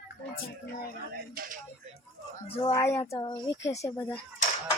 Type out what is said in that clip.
જો અહીંયા તો વીખે છે બધા.